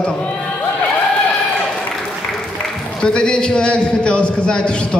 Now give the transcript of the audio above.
Тут один человек хотел сказать, что